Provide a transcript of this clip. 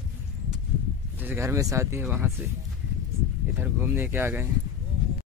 जिस घर में शादी है वहाँ से इधर घूमने के आ गए हैं।